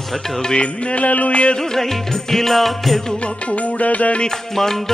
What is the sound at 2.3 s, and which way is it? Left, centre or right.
Music, centre.